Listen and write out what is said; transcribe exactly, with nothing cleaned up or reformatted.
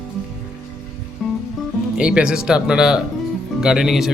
এই প্যাসেজটা আপনারা গার্ডেনিং হিসেবে।